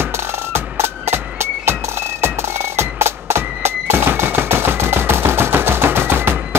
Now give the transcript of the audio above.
(no speech)